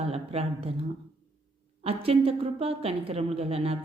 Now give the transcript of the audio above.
ప్రార్థన. అత్యంత కృపా కనికరములు గల నా.